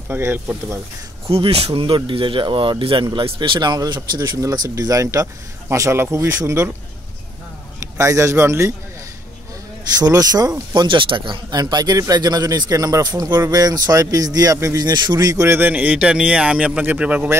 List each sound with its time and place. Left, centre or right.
0.1 s speech: right
1.8 s speech: right
4.4 s speech: right
8.0 s speech: right
9.9 s speech: right
11.5 s a man's voice: right
14.9 s speech: right
15.4 s speech: right
15.7 s speech: centre